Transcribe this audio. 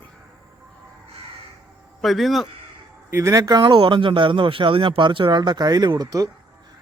അപ്പോൾ ഇതിൽ നിന്ന് ഇതിനേക്കാളും ഓറഞ്ച് ഉണ്ടായിരുന്നു, പക്ഷേ അത് ഞാൻ പറിച്ച് ഒരാളുടെ കയ്യിൽ കൊടുത്തു.